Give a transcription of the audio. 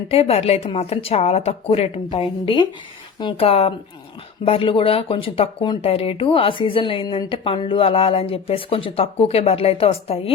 అంటే బర్రెలు అయితే మాత్రం చాలా తక్కువ రేటు ఉంటాయండి. ఇంకా బర్రెలు కూడా కొంచెం తక్కువ ఉంటాయి రేటు. ఆ సీజన్లో ఏంటంటే పండ్లు అలా అలా అని చెప్పేసి కొంచెం తక్కువకే బర్రెలు అయితే వస్తాయి.